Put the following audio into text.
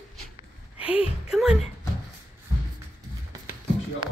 Hey, come on.